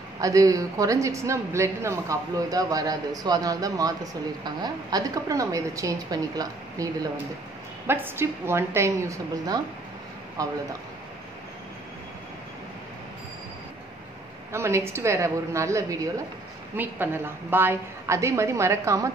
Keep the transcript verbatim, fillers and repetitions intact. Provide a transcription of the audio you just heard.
அது குறைஞ்சிடுச்சுன்னா பிளட் நமக்கு அவ்வளோ இதாக வராது. ஸோ அதனால தான் மாற்ற சொல்லியிருக்காங்க. அதுக்கப்புறம் நம்ம இதை சேஞ்ச் பண்ணிக்கலாம் நீடில் வந்து. But strip one time usable தான், அவ்வளோதான். நம்ம நெக்ஸ்ட் வேறு ஒரு நல்ல வீடியோவில் மீட் பண்ணலாம். பாய். அதே மாதிரி மறக்காமல்.